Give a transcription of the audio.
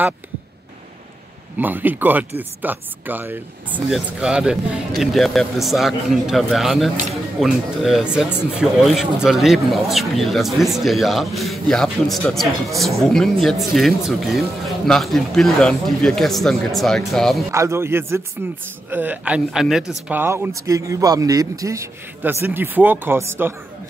Ab. Mein Gott, ist das geil. Wir sind jetzt gerade in der besagten Taverne und setzen für euch unser Leben aufs Spiel. Das wisst ihr ja. Ihr habt uns dazu gezwungen, jetzt hier hinzugehen, nach den Bildern, die wir gestern gezeigt haben. Also hier sitzen ein nettes Paar uns gegenüber am Nebentisch. Das sind die Vorkoster.